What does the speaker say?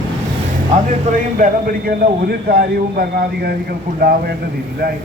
അത് ഇത്രയും ബലം പിടിക്കേണ്ട ഒരു കാര്യവും ഭരണാധികാരികൾക്കുണ്ടാവേണ്ടതില്ല.